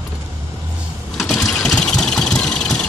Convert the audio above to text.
(no speech)